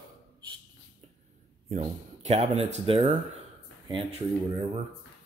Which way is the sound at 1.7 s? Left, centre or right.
Right.